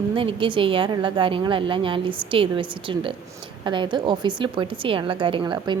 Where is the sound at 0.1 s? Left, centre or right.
Right.